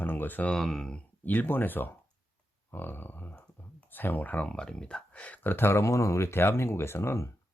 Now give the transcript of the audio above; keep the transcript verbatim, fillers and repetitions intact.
하는 것은 일본에서 어, 사용을 하는 말입니다. 그렇다 그러면은 우리 대한민국에서는.